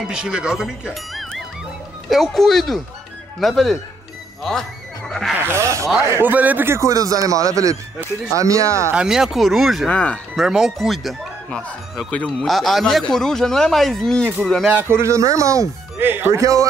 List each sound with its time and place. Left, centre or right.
0.1 s speech: centre
2.0 s speech: centre
5.5 s speech: right
6.3 s a man's voice: right
6.7 s speech: right
8.9 s speech: centre
9.8 s speech: centre
10.3 s speech: centre
12.1 s a man's voice: centre
12.4 s speech: centre
14.7 s speech: right
16.0 s speech: right
16.3 s speech: right